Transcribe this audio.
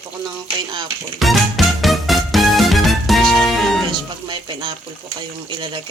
Ako ng pineapple. Masarap yun guys pag may pineapple po kayong ilalagay.